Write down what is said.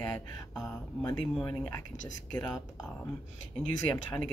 That Monday morning I can just get up, and usually I'm trying to get